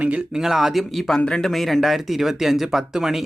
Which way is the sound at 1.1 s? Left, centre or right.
Centre.